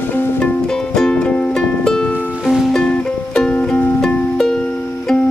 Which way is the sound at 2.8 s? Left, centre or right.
Centre.